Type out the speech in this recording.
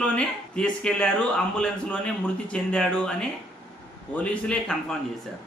లోనే తీసుకెళ్లారు, అంబులెన్స్ లోనే మృతి చెందాడు అని పోలీసులే కన్ఫర్మ్ చేశారు.